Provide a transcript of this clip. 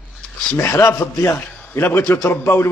خص محراب في الديار الا بغيتو ترباو.